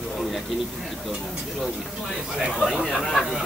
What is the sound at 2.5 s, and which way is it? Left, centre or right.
Speech, centre.